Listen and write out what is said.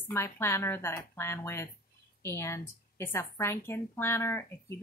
My planner that I plan with, and it's a Frankenplanner. If you